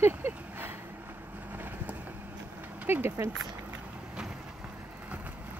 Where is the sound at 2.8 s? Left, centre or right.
Right.